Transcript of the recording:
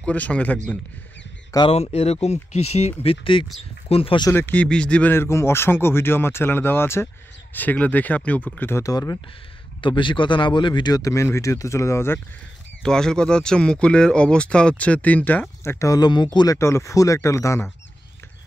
করে সঙ্গে থাকবেন, কারণ এরকম কৃষি ভিত্তিক কোন ফসলে কি বীজ দিবেন এরকম অসংখ্য ভিডিও আমার চ্যানেলে দেওয়া আছে, সেগুলো দেখে আপনি উপকৃত হতে পারবেন। তো বেশি কথা না বলে মেন ভিডিওতে চলে যাওয়া যাক। তো আসল কথা হচ্ছে মুকুলের অবস্থা হচ্ছে তিনটা, একটা হলো মুকুল, একটা হলো ফুল, একটা হলো দানা।